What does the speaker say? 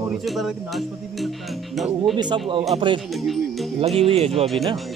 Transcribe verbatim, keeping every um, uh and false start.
नीचे तरह की नाशपाती भी लगता है। वो भी सब अप्रैल लगी हुई है जो अभी ना।